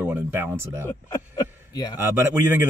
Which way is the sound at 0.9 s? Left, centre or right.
Centre.